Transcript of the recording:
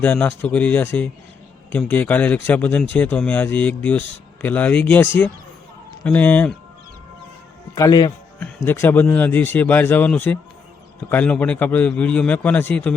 બધા નાસ્તો કરી રહ્યા છે, કેમ કે કાલે રક્ષાબંધન છે, તો અમે આજે એક દિવસ પહેલાં આવી ગયા છીએ અને કાલે રક્ષાબંધનના દિવસે બહાર જવાનું છે, તો કાલનો પણ એક આપણે વિડીયો મેકવાના છીએ. તો.